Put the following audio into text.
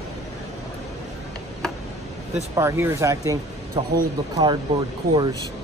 This part here is acting to hold the cardboard cores.